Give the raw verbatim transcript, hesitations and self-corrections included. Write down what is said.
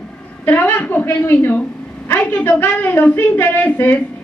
Trabajo genuino, hay que tocarle los intereses.